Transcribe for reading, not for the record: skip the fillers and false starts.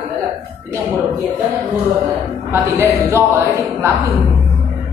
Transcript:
Đấy là tính mua đồng tiền chấp nhận mua luôn đấy. Và tỷ lệ rủi ro của đấy thì cùng lắm thì.